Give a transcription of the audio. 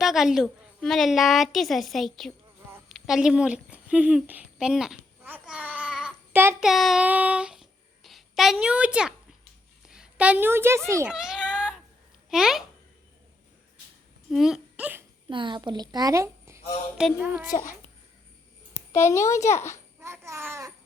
കല്ലു നമ്മളെല്ലാத்தைയും സഹിക്കും. കല്ലിമോള് പെണ്ണ. ടാറ്റാ. തനൂജ, തനൂജ സിയ. ഏ ആ പുള്ളിക്കാരൻ തനൂജ, തനൂജ.